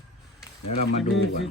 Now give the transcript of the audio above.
เดี๋ยวเรามาดูก่อน